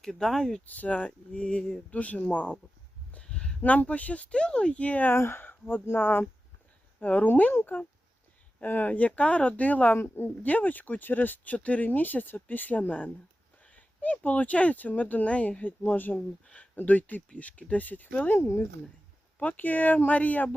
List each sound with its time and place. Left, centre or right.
0.0 s speech: centre
0.6 s speech: left
3.1 s a sound: centre
3.6 s speech: left
5.1 s speech: left
13.7 s a sound: left
14.3 s speech: left
18.3 s speech: left
19.4 s speech: left